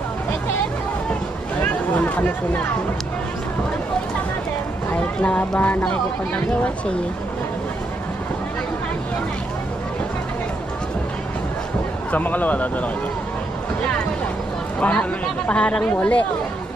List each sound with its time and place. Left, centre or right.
1.6 s a sound: centre
4.9 s speech: centre
12.1 s speech: left
14.8 s speech: centre